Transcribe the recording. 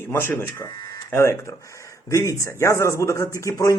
Машиночка електро. Дивіться, я зараз буду казати тільки про.